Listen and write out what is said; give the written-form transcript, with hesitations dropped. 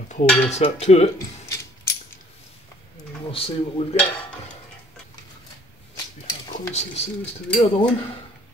Pull this up to it, and we'll see what we've got. See how close this is to the other one.